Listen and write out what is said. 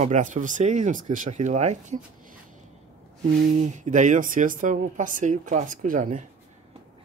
Um abraço pra vocês, não esqueça de deixar aquele like. E daí na sexta o passeio clássico já, né?